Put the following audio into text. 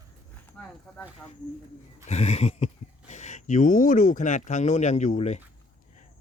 ไม่เขาได้ความบุญพอดี อยู่ดูขนาดทางโน้นยังอยู่เลย